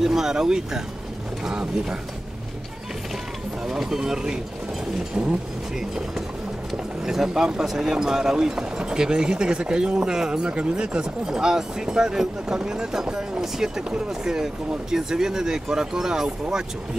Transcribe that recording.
Llama Arauita. Ah, mira. Abajo en el río. Sí. Esa pampa se llama Arauita. Que me dijiste que se cayó una camioneta hace poco. Ah, sí, padre, una camioneta acá en 7 curvas que como quien se viene de Coracora a Upahuacho.